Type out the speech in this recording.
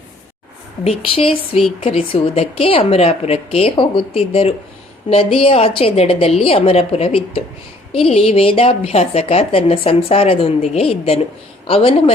ಭಿಕ್ಷೆ ಸ್ವೀಕರಿಸುವುದಕ್ಕೆ ಅಮರಾಪುರಕ್ಕೆ ಹೋಗುತ್ತಿದ್ದರು. ನದಿಯ ಆಚೆ ದಡದಲ್ಲಿ ಅಮರಪುರವಿತ್ತು. ಇಲ್ಲಿ ವೇದಾಭ್ಯಾಸಕ ತನ್ನ ಸಂಸಾರದೊಂದಿಗೆ ಇದ್ದನು. ಅವನ.